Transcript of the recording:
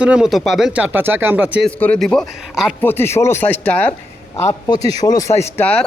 নতুনের মতো পাবেন। চারটা চাকা আমরা চেঞ্জ করে দিব। 8 25 16 size tyre, 8 25 16 size tyre.